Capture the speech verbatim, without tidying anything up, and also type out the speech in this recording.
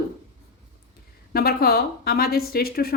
Number খ, আমাদের শ্রেষ্ঠ।